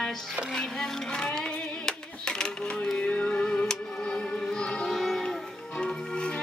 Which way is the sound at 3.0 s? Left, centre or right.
Centre.